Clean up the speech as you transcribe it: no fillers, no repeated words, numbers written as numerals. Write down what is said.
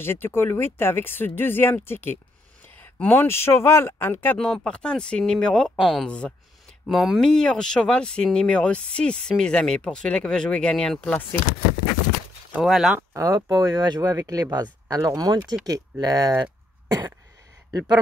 J'ai ticket le 8 avec ce deuxième ticket. Mon cheval en cas de non partant, c'est numéro 11. Mon meilleur cheval, c'est numéro 6, mes amis. Pour celui-là qui va jouer gagnant placé. Voilà, hop, il va jouer avec les bases. Alors, mon ticket, le